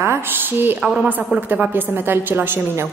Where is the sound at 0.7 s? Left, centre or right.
Centre.